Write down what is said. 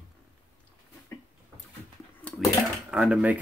Yeah, on to making.